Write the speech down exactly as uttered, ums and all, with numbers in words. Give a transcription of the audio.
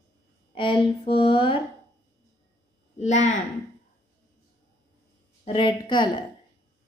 L for lamp, red color.